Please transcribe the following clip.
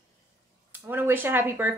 I want to wish a happy birthday.